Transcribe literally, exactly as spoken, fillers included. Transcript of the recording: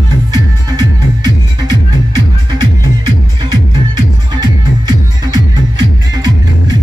(no speech)